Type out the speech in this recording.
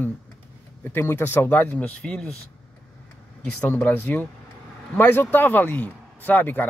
Eu tenho muita saudade dos meus filhos que estão no Brasil, mas eu tava ali, sabe, cara?